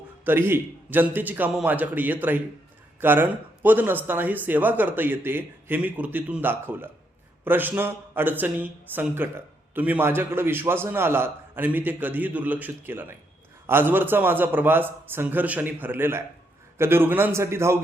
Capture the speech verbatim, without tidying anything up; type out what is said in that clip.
तरीही जनतेची कामं माझ्याकडे येत राहिली, कारण पद नसतानाही सेवा करता येते हे मी कृतीतून दाखवलं. प्रश्न, अडचणी, संकट, तुम्ही माझ्याकडे विश्वासानं आलात आणि मी ते कधीही दुर्लक्षित केलं नाही. आजवरचा माझा प्रवास संघर्षाने भरलेला आहे. कधी रुग्णांसाठी धाव.